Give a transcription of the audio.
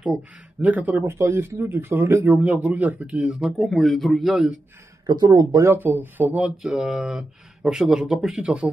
Что некоторые просто есть люди, к сожалению, у меня в друзьях такие знакомые друзья есть, которые вот боятся осознать, вообще даже допустить осознать.